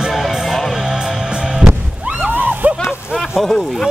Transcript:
Holy.